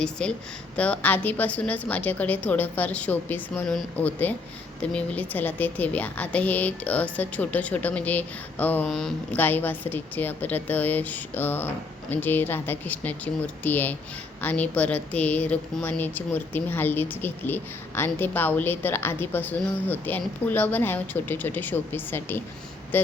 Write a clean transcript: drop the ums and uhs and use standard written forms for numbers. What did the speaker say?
दिसेल. तर आधीपासूनच माझ्याकडे थोडंफार शोपीस म्हणून होते, तर मी बोलली चला ते ठेवूया. आता हे असं छोटं छोटं म्हणजे गाई वासरीचे, परत म्हणजे राधाकृष्णाची मूर्ती आहे आणि परत ते रुक्मिणीची मूर्ती मी हल्लीच घेतली. आणि ते बावले तर आधीपासूनच होते आणि फुलं पण आहे छोटे छोटे शोपीससाठी. तर.